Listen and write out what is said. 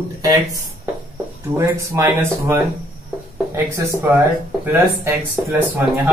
X 2x minus 1 x square plus x plus 1। यहाँ।